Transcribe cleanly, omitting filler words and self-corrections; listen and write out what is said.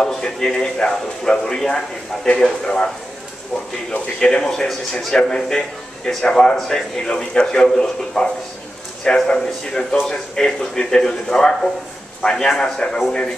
Que tiene la Procuraduría en materia de trabajo, porque lo que queremos es esencialmente que se avance en la ubicación de los culpables. Se ha establecido entonces estos criterios de trabajo. Mañana se reúnen en